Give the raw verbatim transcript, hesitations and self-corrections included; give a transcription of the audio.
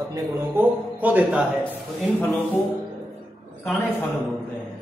अपने गुणों को खो देता है। तो इन फलों को काने फल बोलते हैं।